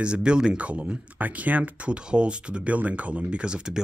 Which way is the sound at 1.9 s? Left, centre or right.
Right.